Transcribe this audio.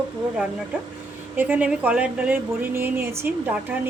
পুরো রান্নাটা। এখানে আমি কলার ডালের বড়ি নিয়ে নিয়েছি, ডাঁটা।